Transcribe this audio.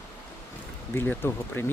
Біля того приміщення.